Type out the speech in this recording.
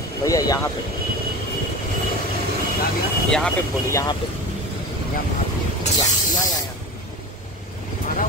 भैया यहाँ पे, यहाँ पे बोलो, यहाँ पे, यहाँ।